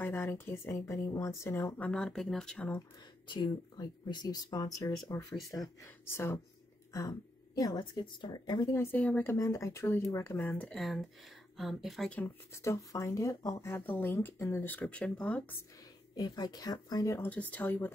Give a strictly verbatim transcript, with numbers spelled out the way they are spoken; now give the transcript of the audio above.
That in case anybody wants to know. I'm not a big enough channel to like receive sponsors or free stuff. So um, yeah, let's get started. Everything I say I recommend, I truly do recommend. And um, if I can still find it, I'll add the link in the description box. If I can't find it, I'll just tell you what